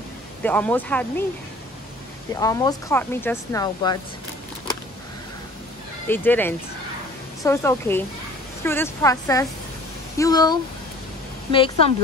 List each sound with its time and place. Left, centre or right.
0.4 s speech: centre
2.3 s speech: centre
6.0 s a woman's voice: centre